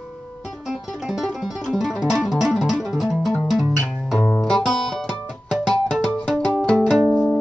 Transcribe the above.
(no speech)